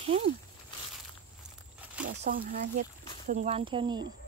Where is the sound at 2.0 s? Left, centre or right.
Right.